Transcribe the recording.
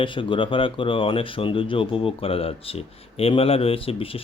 এসে ঘোরাফেরা করে অনেক সৌন্দর্য উপভোগ করা যাচ্ছে। এই মেলা রয়েছে বিশেষ।